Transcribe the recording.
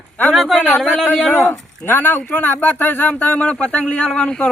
કોના કોઈ લડવેલા લઈ આલો? ના ના, ઉતરાણ આબાદ થઈ છે. આમ તમે મને પતંગ લઈ આલવાનું કરો.